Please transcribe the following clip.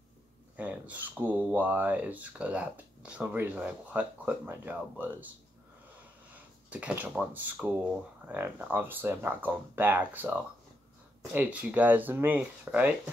And school-wise, because the reason I quit my job was to catch up on school, and obviously I'm not going back, so hey, it's you guys and me, right?